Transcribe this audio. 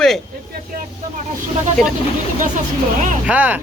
এই পেয়ারটা একদম 2800 টাকা, গত ভিডিওতে বেচা ছিল, হ্যাঁ। হ্যাঁ।